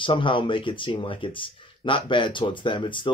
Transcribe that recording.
Somehow make it seem like it's not bad towards them. It's still